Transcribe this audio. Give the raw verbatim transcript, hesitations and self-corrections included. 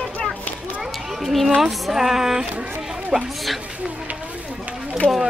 Vinimos a Ross por